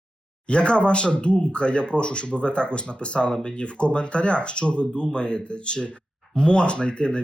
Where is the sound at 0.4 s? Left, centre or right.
Left.